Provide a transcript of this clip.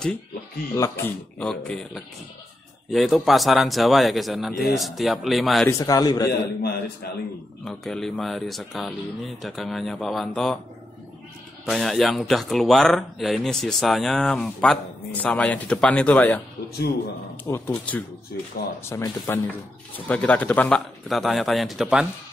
Di Legi. Legi. Oke, Legi. Yaitu pasaran Jawa ya guys ya. Nanti setiap 5 hari sekali berarti. Iya, 5 hari sekali. Oke, 5 hari sekali. Ini dagangannya Pak Wanto. Banyak yang udah keluar, ya ini sisanya 4 sama yang di depan itu Pak ya. 7. Oh, 7. 7 ekor. Sama yang depan itu. Coba kita ke depan Pak, kita tanya-tanya yang di depan.